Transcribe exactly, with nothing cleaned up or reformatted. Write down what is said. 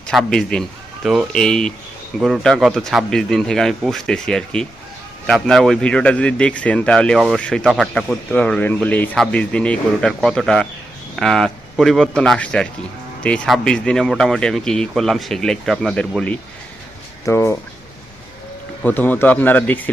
ছাব্বিশ দিন। তো এই গরুটা গত ছাব্বিশ দিন থেকে আমি পুষতেছি আর কি। তা আপনারা ওই ভিডিওটা যদি দেখছেন তাহলে অবশ্যই তফাৎটা করতে পারবেন বলে এই ছাব্বিশ দিনে এই গরুটার কতটা পরিবর্তন আসছে আর কি। তো এই ছাব্বিশ দিনে মোটামুটি আমি কী কী করলাম সেগুলো একটু আপনাদের বলি। তো প্রথমত আপনারা দেখছিলেন।